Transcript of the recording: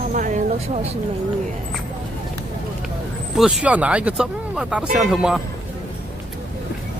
妈，人都说我是美女。不是需要拿一个这么大的摄像头吗？